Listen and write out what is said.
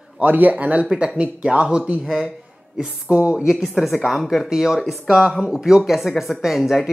और ये NLP technique क्या होती है, इसको ये किस तरह से काम करती है और इसका हम उपयोग कैसे कर सकते हैं एंजाइटी।